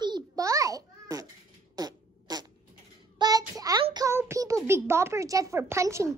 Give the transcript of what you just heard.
Butt. But I don't call people big boppers just for punching.